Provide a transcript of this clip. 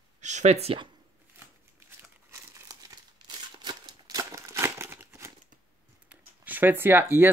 Szwecja. Szwecja i